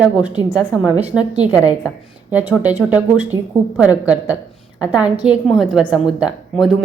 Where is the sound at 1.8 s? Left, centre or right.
Centre.